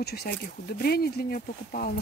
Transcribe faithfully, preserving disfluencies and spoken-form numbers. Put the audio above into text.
Кучу всяких удобрений для нее покупала.